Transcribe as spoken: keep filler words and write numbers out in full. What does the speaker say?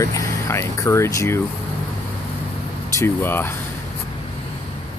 I encourage you to uh,